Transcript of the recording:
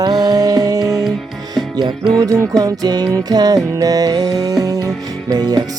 อยากรู้ถึงความจริงแค่ไหน ไม่อยาก